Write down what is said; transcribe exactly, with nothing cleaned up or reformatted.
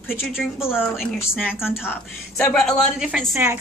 Put your drink below and your snack on top. So I brought a lot of different snacks.